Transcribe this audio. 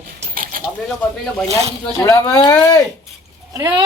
બબેલો બબેલો બનાવી દીધો છે. ગુલાભાઈ. અરે.